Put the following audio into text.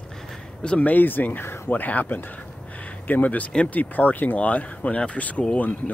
It was amazing what happened. Again, with this empty parking lot when after school and